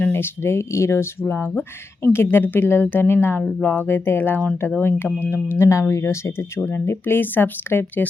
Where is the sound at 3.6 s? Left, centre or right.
Left.